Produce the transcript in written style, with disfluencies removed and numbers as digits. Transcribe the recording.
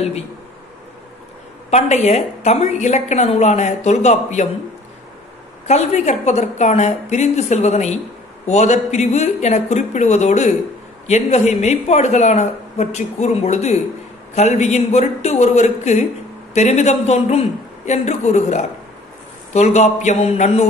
கல்வி. பண்டைய தமிழ் இலக்கண நூலான தொல்காப்பியம் கல்வி கற்பதற்கான பிரிந்து செல்வதனை ஓதற்பிரிவு என குறிப்பிடுவதோடு எண்வகை மெய்ப்பாடுகளான பற்றி கூறும் பொழுது கல்வியின் பொருட்டு ஒருவருக்கு பெருமிதம் தோன்றும் என்று கூறுகிறார். தொல்காப்பியமும் நன்னூலும்.